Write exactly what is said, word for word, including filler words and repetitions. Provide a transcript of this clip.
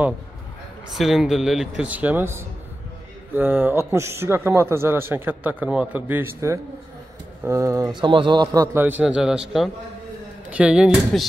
Silindrli elektrichkamiz oltmish uchlik akkumulyator joylashgan, katta akkumulyator beshta samosval apparatlari ichida joylashgan. Keyin yetmish.